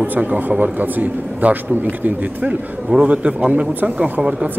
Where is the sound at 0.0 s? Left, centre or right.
Right.